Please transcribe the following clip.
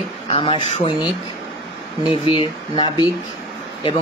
আমার সৈনিক, নেভির নাবিক এবং।